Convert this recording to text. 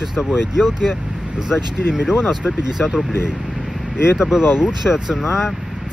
Чистовой отделки за 4 миллиона 150 рублей. И это была лучшая цена.